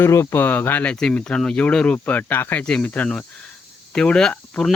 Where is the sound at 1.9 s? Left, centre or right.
Left.